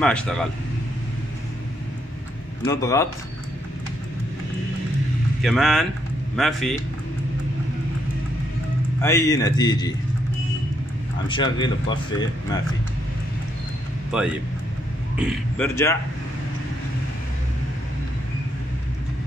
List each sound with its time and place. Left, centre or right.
0.0 s a man's voice: centre
2.6 s speech: centre
5.4 s a man's voice: centre
9.0 s speech: centre
11.2 s speech: centre
14.1 s a man's voice: centre